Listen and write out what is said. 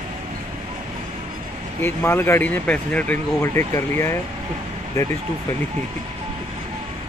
एक मालगाड़ी ने पैसेंजर ट्रेन को ओवरटेक कर लिया है। That is too funny.